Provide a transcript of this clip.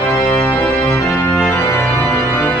(no speech)